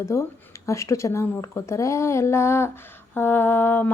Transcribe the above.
ಅಷ್ಟು ಚೆನ್ನಾಗಿ ನೋಡ್ಕೋತಾರೆ ಎಲ್ಲ.